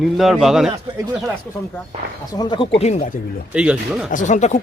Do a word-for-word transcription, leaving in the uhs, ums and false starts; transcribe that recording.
নীলদার বাগানে এগুলো সব অ্যাসকোসন্ত্রা। অ্যাসকোসন্ত্রা খুব কঠিন গাছ এগুলো। এই গাছগুলো না? অ্যাসকোসন্ত্রা খুব।